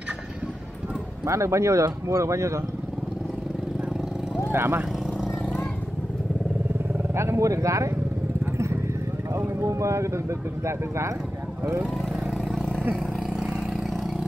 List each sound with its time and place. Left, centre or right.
1.2 s speech: right
4.5 s speech: right
7.2 s speech: right
9.4 s speech: right